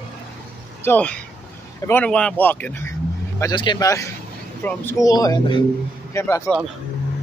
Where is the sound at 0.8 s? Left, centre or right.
Centre.